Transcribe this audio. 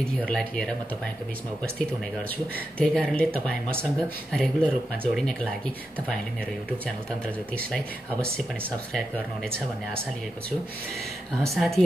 विधिहरूलाई लिएर म तपाईँको बीचमा उपस्थित हुने गर्छु। त्यही कारणले तपाईँ मसँग रेगुलर रूपमा जोडिनका लागि तपाईँले मेरो युट्युब च्यानल तन्त्र ज्योतिषलाई अवश्य पनि सब्सक्राइब गर्नुहुनेछ भन्ने आशा लिएको छु। साथी।